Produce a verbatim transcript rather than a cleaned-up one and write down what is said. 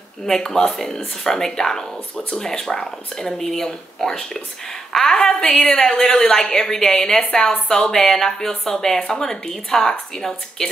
McMuffins from McDonald's with two hash browns and a medium orange juice. I have been eating that literally like every day, and that sounds so bad and I feel so bad. So I'm gonna detox, you know, to get